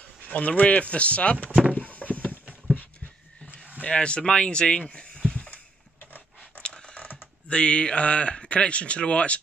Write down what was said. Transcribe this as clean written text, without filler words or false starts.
On the rear of the sub, it has the mains in, the connection to the lights.